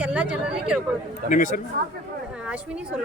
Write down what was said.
ಎಲ್ಲ ಜನರಲ್ಲಿ ಕೇಳ್ಕೊಳ್ತೀನಿ. ನಿಮ್ಮ ಹೆಸರು? ಅಶ್ವಿನಿ.